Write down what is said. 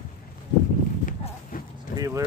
So he